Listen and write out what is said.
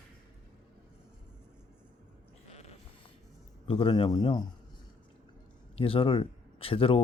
왜 그러냐면요, 이 선을 제대로.